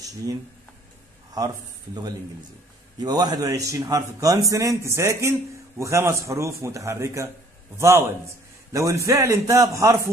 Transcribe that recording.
20 حرف في اللغة الإنجليزية. يبقى 21 حرف consonant ساكن وخمس حروف متحركة vowels. لو الفعل انتهى بحرف.